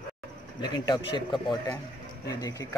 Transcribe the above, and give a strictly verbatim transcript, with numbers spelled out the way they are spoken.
लेकिन tub shape का pot है। ये देखिए।